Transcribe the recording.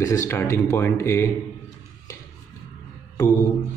This is starting point A. To